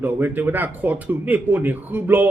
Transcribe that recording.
ဒီးအဝဲတဲဝဲဒၣ်ခီၣ်ထုးမ့ၣ်ပိၢ်န့ၣ်ဃုဘျီ